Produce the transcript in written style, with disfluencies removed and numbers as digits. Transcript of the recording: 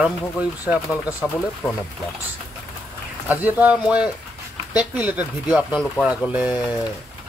আৰম্ভ কৰিছে আপোনালোকে চাবলৈ প্ৰণৱ ব্লগছ। আজি এটা মই tech related video আপোনালোকৰ আগলৈ।